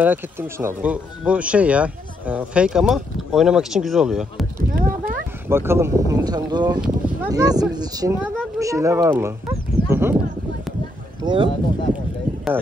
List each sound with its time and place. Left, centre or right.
0.0 s speech: centre
4.6 s clip-clop: right
5.5 s speech: centre
11.2 s speech: centre